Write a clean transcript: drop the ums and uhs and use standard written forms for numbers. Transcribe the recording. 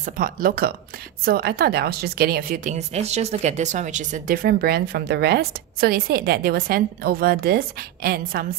Support local. So I thought that I was just getting a few things. Let's just look at this one, which is a different brand from the rest. So they said that they will send over this and some